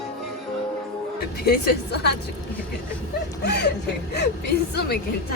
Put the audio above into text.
빛을 쏴줄게. 빛 쏘면 괜찮아.